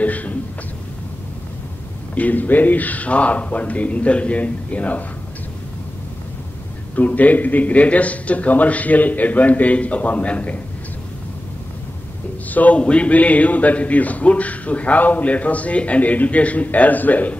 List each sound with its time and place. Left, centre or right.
0.0 s speech: left
2.1 s speech: left
7.0 s speech: left
12.4 s speech: left